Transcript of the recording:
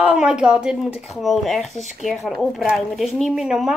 Oh my god, dit moet ik gewoon echt eens een keer gaan opruimen. Dit is niet meer normaal.